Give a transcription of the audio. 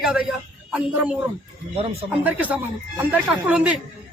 కాదయ్యా, అందరం ఊరు, అందరికీ సమానం, అందరికీ హక్కులు ఉంది.